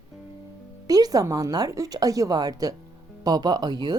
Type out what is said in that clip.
Bir zamanlar üç ayı vardı. Baba ayı,